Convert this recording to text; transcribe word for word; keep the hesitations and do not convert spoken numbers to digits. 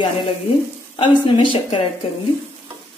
आने लगी है। अब इसमें मैं शक्कर ऐड करूंगी।